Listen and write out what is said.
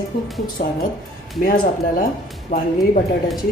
खूप खूप स्वागत. मी आज आपल्याला वांगी बटाट्याची.